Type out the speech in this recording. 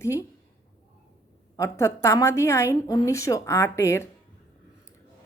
অর্থাৎ তামাদি আইন 1908-এর।